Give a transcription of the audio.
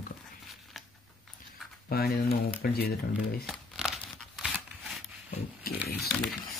അപ്പോൾ ഞാനിതൊന്ന് ഓപ്പൺ ചെയ്തിട്ടുണ്ട് ഗൈസ്. ഓക്കെ.